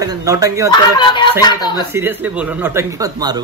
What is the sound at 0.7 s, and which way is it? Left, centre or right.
Speech, centre.